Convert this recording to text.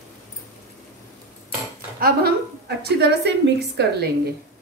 अब हम अच्छी तरह से मिक्स कर लेंगे।